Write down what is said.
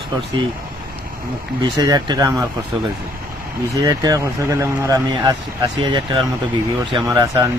করছি, 20,000 টাকা আমার খরচ গেছে। 20,000 টাকা খরচ গেলে আমার আমি 80,000 টাকার মতো বিক্রি করছি। আমার আচার।